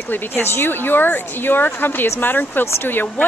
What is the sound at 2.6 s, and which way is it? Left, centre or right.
Speech, left.